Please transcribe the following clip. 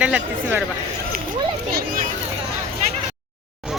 ಹತ್ತಿಸಿ ಬರುವ.